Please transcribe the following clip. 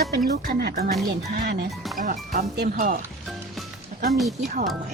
ก็เป็นลูกขนาดประมาณเหรียญ5นะก็พร้อมเตรียมห่อ แล้วก็มีที่ห่อไว้